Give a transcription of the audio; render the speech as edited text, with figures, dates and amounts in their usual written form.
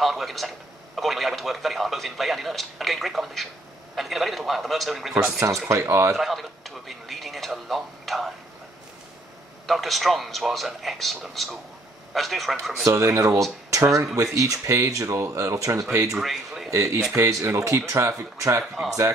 Hard work in the second. Accordingly, I went to work very hard, both in play and in earnest, and gained great commendation. And in a very little while, the Murdstone and Of course, it sounds quite odd. That I hardly to have been leading it a long time. Dr. Strong's was an excellent school, as different from So then it will turn with each page. It'll turn the page with each page, and it'll keep track exactly.